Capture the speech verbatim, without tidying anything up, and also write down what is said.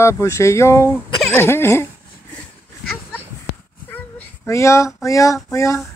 보세요. 어야, 어야, 어야.